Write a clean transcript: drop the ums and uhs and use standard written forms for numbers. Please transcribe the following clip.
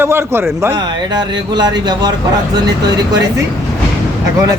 ব্যবহার করেন ভাই? হ্যাঁ, এটা রেগুলারই ব্যবহার করার জন্য তৈরি করেছি। এখন।